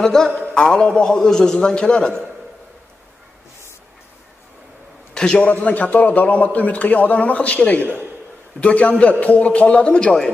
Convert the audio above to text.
A'lo baho o'z-o'zidan kelar edi. Tijoratidan kattaroq daromadni umid qilgan odam nima qilish kerak edi? Do'konda to'g'ri tanladimi joyini?